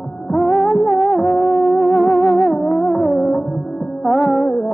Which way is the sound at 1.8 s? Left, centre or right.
Left.